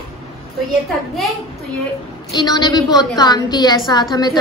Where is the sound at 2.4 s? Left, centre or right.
Centre.